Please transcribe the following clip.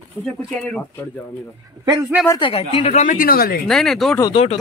उसमें कुछ नहीं, रुक। फिर उसमें भरते क्या? तीन ड्रम में तीनों गले? नहीं, दो ठो, दो ठो।